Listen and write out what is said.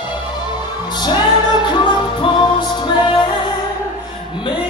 10 o'clock postman.